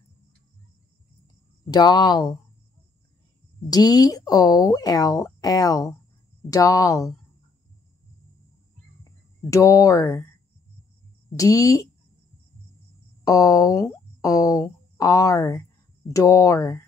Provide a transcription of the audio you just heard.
Doll. D-O-L-L. Doll. Door. D-O-O-R. Door.